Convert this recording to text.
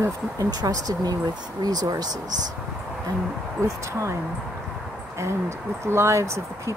Have entrusted me with resources and with time and with the lives of the people.